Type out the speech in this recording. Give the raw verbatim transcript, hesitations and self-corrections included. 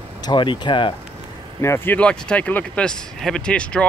Tidy car. Now if you'd like to take a look at this, have a test drive.